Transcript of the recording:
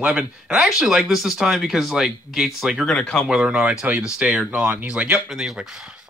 And I actually like this time because, like, Gates like, you're going to come whether or not I tell you to stay or not. And he's like, yep. And then he's like,